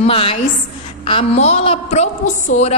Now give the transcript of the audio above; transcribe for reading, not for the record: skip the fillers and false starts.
Mais a mola propulsora.